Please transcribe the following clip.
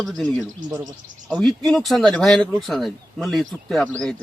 पद्धतीने गेलो. बरोबर. अहो, इतकी नुकसान झाले, भयानक नुकसान झाले. म्हणलं हे चुकतंय आपलं काहीतरी.